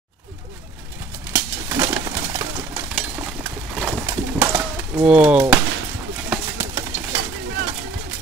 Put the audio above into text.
Wow.